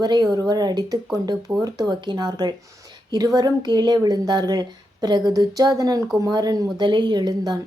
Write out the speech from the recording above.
ஒருவரையொருவர் அடித்துக் கொண்டு போர் துவக்கினார்கள். இருவரும் கீழே விழுந்தார்கள். பிறகு துச்சாதனன் குமாரன் முதலில் எழுந்தான்.